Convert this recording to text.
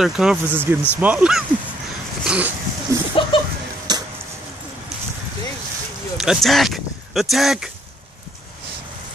Circumference is getting smaller. Attack! Attack!